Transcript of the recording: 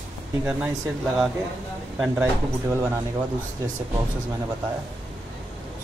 नहीं करना, इसे लगा के पेन ड्राइव को बूटेबल बनाने के बाद उस जैसे प्रोसेस मैंने बताया।